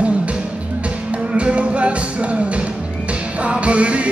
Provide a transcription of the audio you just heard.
You little bastard, I believe.